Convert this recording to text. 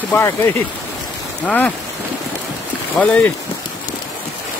Barco aí. Hã? Olha aí.